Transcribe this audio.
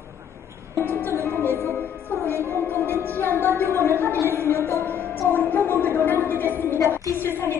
축전을 통해서 서로의 공통된 지향과 경험을 확인했으며 또 좋은 경험들도 나누게 됐습니다. 기술상의.